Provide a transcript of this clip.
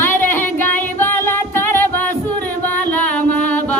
আরে গাই বালা তার বাসুর বালা মা।